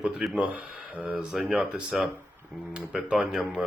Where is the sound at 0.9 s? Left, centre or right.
Centre.